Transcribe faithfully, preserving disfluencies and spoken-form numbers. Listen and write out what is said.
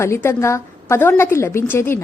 ఫలితంగా పదోన్నతి లభించేది.